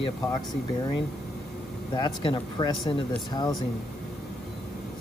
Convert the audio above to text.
Epoxy bearing, that's going to press into this housing.